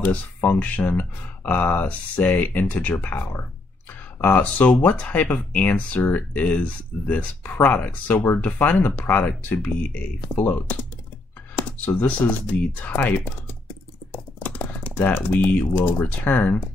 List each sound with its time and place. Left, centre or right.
0.0 s speech: left
14.4 s speech: left